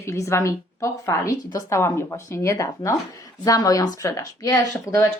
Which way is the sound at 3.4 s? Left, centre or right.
Left.